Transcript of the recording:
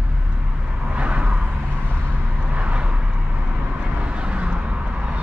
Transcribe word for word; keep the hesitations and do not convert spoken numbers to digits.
(no speech)